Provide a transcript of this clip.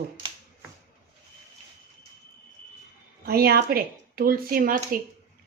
અહીંયા આપણે તુલસીમાંથી.